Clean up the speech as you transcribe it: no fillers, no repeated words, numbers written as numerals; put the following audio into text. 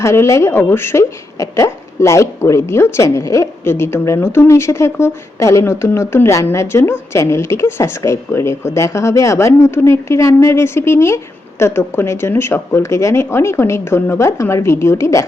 ভালো লাগে অবশ্যই একটা লাইক করে দিও চ্যানেলে। যদি তোমরা নতুন এসে থাকো তাহলে নতুন নতুন রান্নার জন্য চ্যানেলটিকে সাবস্ক্রাইব করে রেখো। দেখা হবে আবার নতুন একটি রান্নার রেসিপি নিয়ে। ততক্ষণের জন্য সকলকে জানাই অনেক অনেক ধন্যবাদ আমার ভিডিওটি দেখা।